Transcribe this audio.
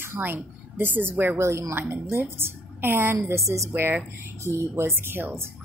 Time. This is where William Lyman lived, and this is where he was killed.